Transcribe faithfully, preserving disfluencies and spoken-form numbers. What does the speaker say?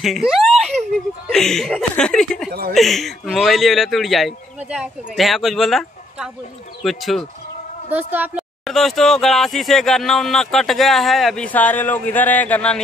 Mobile ये वाला टूट जाए। मजाक हो गई। तो यहाँ कुछ बोल रहा? का बोली? कुछ। दोस्तों आप लोग दोस्तों गड़ासी से गन्ना उन्ना कट गया है, अभी सारे लोग इधर है गन्ना।